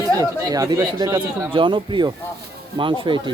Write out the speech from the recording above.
এই আদিবাসীদের কাছে খুব জনপ্রিয় মাংস এটি।